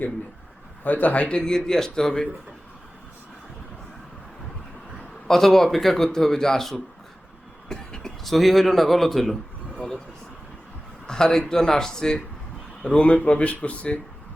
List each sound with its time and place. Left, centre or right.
0.9 s a man's voice: left; by 2.3 s centre
5.3 s a man's voice: centre
7.7 s a sound: centre
8.2 s speech: centre
11.0 s a man's voice: centre
13.0 s speech: left